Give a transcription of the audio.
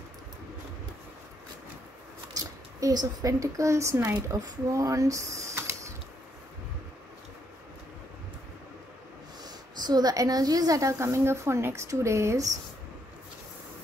Ace of Pentacles, Knight of Wands. So the energies that are coming up for next 2 days.